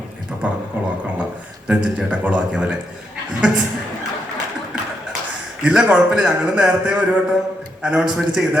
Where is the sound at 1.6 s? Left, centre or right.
Centre.